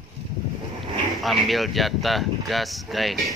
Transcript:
Ambil jatah gas guys.